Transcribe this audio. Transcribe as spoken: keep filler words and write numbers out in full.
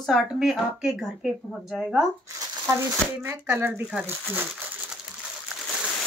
साठ में आपके घर पे पहुंच जाएगा। अब इसके मैं कलर दिखा देती हूँ।